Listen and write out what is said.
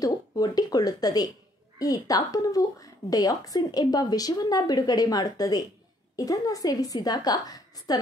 ಒಡ್ಡಿಕೊಳ್ಳುತ್ತದೆ. ಈ ತಾಪನವು ಡಯಾಕ್ಸಿನ್ ಎಂಬ ವಿಷವನ್ನು ಬಿಡುಗಡೆ ಮಾಡುತ್ತದೆ. ಇದನ್ನು ಸೇವಿಸಿದಾಗ ಸ್ತನ.